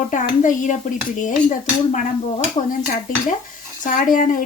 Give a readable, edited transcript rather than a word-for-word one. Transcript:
போட்டு அந்த ஈரப்பிடிப்பிலேயே இந்த தூள் மணம் போக கொஞ்சம் சட்டியில் சாடையான.